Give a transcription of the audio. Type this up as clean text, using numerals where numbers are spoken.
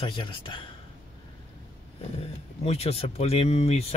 Ya no está. Muchos se polemizaron.